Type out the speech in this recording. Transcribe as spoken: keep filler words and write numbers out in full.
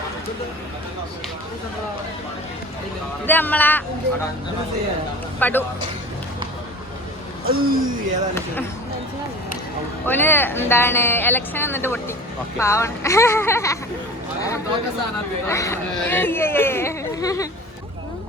ഇത് നമ്മളെ പടു. ഓന് എന്താണ് എലക്ഷൻ എന്നിട്ട് പൊട്ടി, പാവാണ്. ഏയ് ഏയ് ഏയ്.